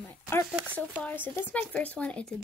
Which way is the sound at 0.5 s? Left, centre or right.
Right.